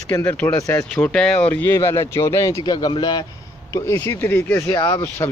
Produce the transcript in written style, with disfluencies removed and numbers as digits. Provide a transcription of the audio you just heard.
इसके अंदर थोड़ा साइज़ छोटा है और ये वाला 14 इंच का गमला है। तो इसी तरीके से आप सब।